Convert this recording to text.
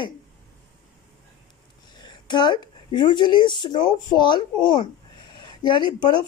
Third, usually snow fall on, यानी बर्फ़।